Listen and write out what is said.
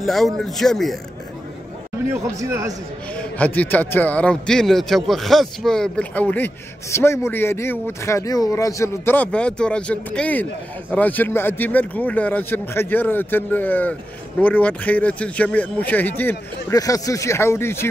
العون الجميع. 58 العزيز. هذه تاع راهو الدين تا هو خاص بالحولي الصميمولياني ودخالي وراجل ضرابات وراجل ثقيل، راجل ما عندي ما نقول، راجل مخير. نوريو هاد الخيرات لجميع المشاهدين، واللي خاصو شي حولي يجي.